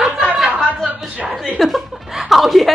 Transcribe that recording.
代表他真的不喜欢你。好严。